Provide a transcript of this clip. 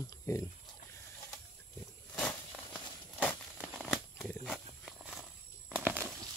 Yan. Yan.